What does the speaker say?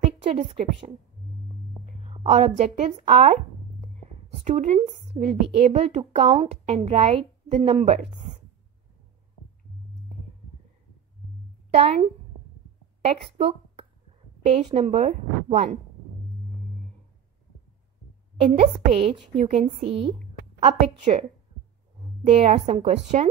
Picture description. Our objectives are: students will be able to count and write the numbers. Turn textbook page number 1. In this page, you can see a picture. There are some questions.